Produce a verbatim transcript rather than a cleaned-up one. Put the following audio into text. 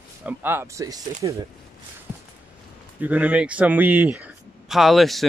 I'm absolutely sick of it. You're gonna make some wee palace.